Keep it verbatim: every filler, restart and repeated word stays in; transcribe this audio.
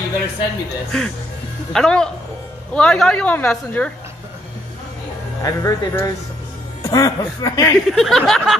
You better send me this. I don't. Well, I got you on Messenger. Happy birthday, Bruce.